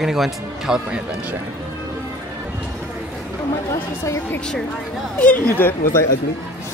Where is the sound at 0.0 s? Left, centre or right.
Centre.